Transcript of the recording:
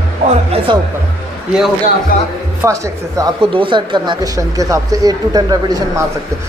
और ऐसा ऊपर। ये हो गया आपका फर्स्ट एक्सरसाइज। आपको 2 सेट करना है स्ट्रेंथ के हिसाब से, 8 to 10 repetition मार सकते हो।